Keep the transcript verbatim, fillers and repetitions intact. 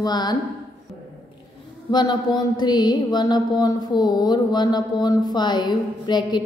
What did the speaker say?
One, one upon three, one upon four, one upon five bracket.